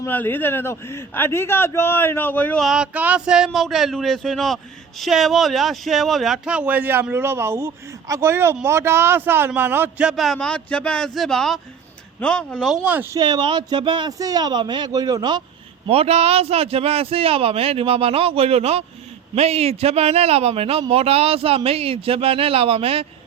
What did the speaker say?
မလား43အဓိကပြောရရင်တော့ကိုကြီးတို့ကကားဆဲမောက်တဲ့လူတွေဆိုရင်တော့ share ပေါ့ဗျာ share ပေါ့ဗျာထပ်ဝယ်စရာမလိုတော့ပါဘူး။အကိုကြီးတို့မော်တာအစဒီမှာနော်ဂျပန်မှာဂျပန်အစစ်ပါနော်လုံးဝ share ပါဂျပန်အစစ်ရပါမယ်အကိုကြီးတို့နော်မော်တာအစဂျပန်အစစ်ရပါမယ်ဒီမှာပါနော်အကိုကြီးတို့နော် Made in Japan နဲ့လာပါမယ်နော်မော်တာအစ Made in Japan နဲ့လာပါမယ်။